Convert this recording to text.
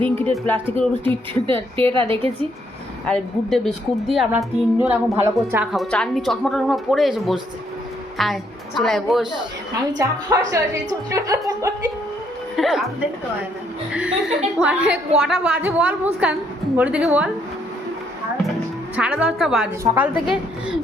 ব্লিঙ্কিটের প্লাস্টিকের ওপর ট্রেটা রেখেছি, আর good day biscuit দিয়ে আমরা তিনজন এখন ভালো করে চা খাবো। চাটনি চটমট চটমট পরে এসে বসছে। আয় চলে আয়, বস। আমি চা খাওয়ার সময় সেই চশমাটা পরি। দেখতে হয় না। মানে কটা বাজে বল মুস্কান, ঘড়ি থেকে বল। 10:30 বাজে। সকাল থেকে।